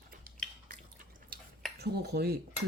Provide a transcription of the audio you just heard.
저거 거의.